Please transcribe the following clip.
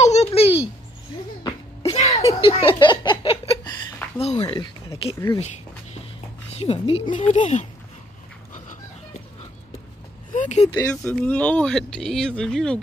Ruby. Lord, gotta get Ruby. She gonna beat me down. Look at this, Lord Jesus. You don't.